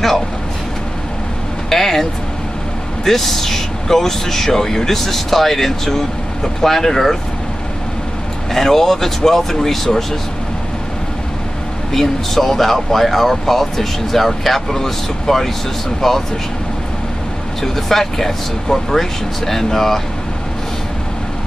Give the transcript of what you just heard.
Know. And this goes to show you, this is tied into the planet Earth and all of its wealth and resources being sold out by our politicians, our capitalist two-party system politicians, to the fat cats, to the corporations. And